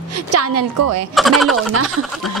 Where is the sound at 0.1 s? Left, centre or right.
Right.